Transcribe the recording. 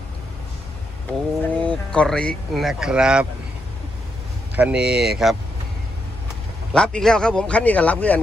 โอ้กรินะครับ คันนี้ครับ รับอีกแล้วครับผมคันนี้ก็รับเพื่อน